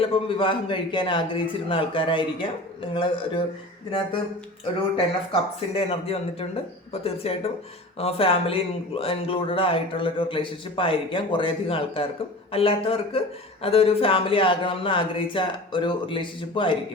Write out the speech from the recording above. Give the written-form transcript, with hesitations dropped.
ചിലപ്പം വിവാഹം കഴിക്കാൻ ആഗ്രഹിച്ചിരുന്ന ആൾക്കാരായിരിക്കാം. നിങ്ങൾ ഒരു ഇതിനകത്ത് ഒരു 10 ഓഫ് കപ്സിന്റെ എനർജി വന്നിട്ടുണ്ട്. അപ്പോൾ തീർച്ചയായിട്ടും ഫാമിലി ഇൻക്ലൂഡഡ് ആയിട്ടുള്ളൊരു റിലേഷൻഷിപ്പ് ആയിരിക്കാം കുറേയധികം ആൾക്കാർക്കും. അല്ലാത്തവർക്ക് അതൊരു ഫാമിലി ആകണം എന്ന് ആഗ്രഹിച്ച ഒരു റിലേഷൻഷിപ്പും ആയിരിക്കും.